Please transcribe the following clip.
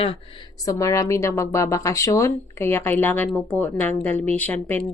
So marami nang magbabakasyon, kaya kailangan mo po ng Dalmatian pendant.